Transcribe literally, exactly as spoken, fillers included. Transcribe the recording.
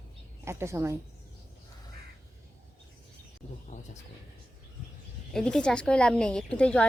একটা সময়। আবার চাষ করবে। এদিকে চাষ করে লাভ নেই, একটুতেই জল।